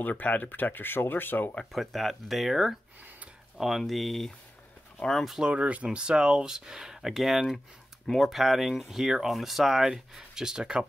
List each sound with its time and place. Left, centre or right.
0.0 s speech: left
1.7 s speech: centre
5.4 s speech: right